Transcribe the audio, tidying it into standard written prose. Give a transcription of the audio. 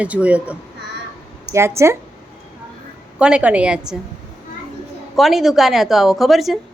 જોયો તો યાદ છે? કોને કોને યાદ છે? કોની દુકાને હતો આવો, ખબર છે?